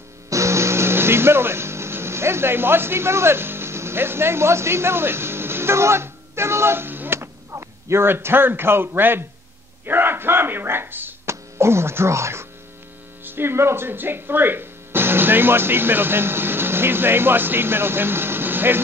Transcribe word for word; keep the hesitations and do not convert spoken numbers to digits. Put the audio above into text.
Steve Middleton. His name was Steve Middleton. His name was Steve Middleton. Diddle-it, diddle-it. You're a turncoat, Red. You're a commie, Rex. Overdrive. Steve Middleton, take three. His name was Steve Middleton. His name was Steve Middleton. His